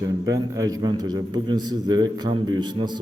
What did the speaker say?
Ben Ercüment Hoca. Bugün sizlere kan büyüsü nasıl